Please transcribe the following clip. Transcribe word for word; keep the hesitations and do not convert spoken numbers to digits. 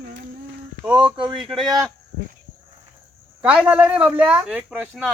हो कवी, इकडे या. काय झालं रे बाबल्या? एक प्रश्न.